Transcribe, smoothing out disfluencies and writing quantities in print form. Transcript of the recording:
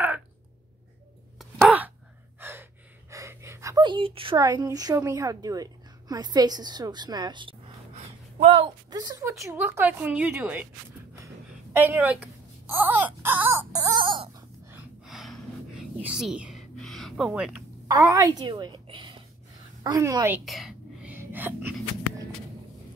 Ah! How about you try and you show me how to do it? My face is so smashed. Well, this is what you look like when you do it. And you're like, oh, oh, oh. You see, but when I do it, I'm like,